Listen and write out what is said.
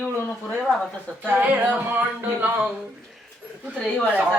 इवळू नको रे बाबा तसं. खेळ मांडला. कुत्रे हिवाळ्यात.